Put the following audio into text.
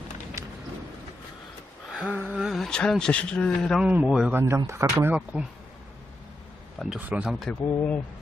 차는 진짜 실내랑 뭐 외관이랑 다 깔끔해갖고 만족스러운 상태고.